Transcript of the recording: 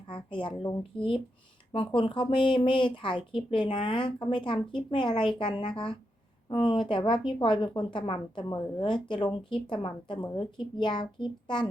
คะขยันลงคลิป บางคนเขาไม่ถ่ายคลิปเลยนะเขาไม่ทำคลิปไม่อะไรกันนะคะ เออแต่ว่าพี่พลอยเป็นคนสม่ำเสมอ จะลงคลิปสม่ำเสมอคลิปยาวคลิปสั้น